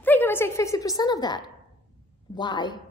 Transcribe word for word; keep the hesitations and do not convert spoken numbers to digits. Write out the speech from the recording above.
They're gonna take fifty percent of that. Why?